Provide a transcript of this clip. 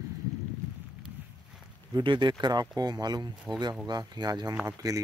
Video देखकर आपको मालूम हो गया होगा कि आज हम आपके लिए।